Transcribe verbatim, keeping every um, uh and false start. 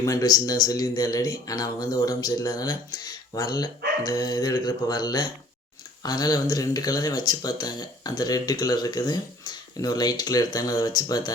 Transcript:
Demand வச்சுருந்தாங்க சொல்லியிருந்தேன் already. ஆனால் அவங்க வந்து உடம்பு சரியில்லாதனால வரல, இந்த இது எடுக்கிறப்ப வரல. அதனால் வந்து ரெண்டு கலரையும் வச்சு பார்த்தாங்க. அந்த ரெட்டு கலர் இருக்குது, இன்னொரு லைட் கலர் எடுத்தாங்க, அதை வச்சு பார்த்தாங்க.